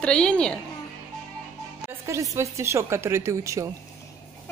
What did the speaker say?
Настроение? Расскажи свой стишок, который ты учил.